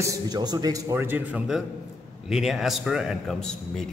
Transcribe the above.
Which also takes origin from the linea aspera and comes medial.